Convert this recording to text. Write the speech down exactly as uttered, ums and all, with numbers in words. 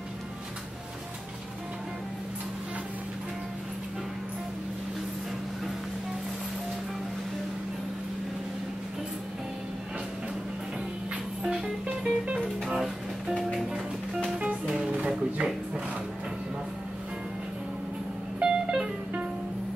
はい、ありがとうございます。せんにひゃくじゅうえんですね。お預かりします。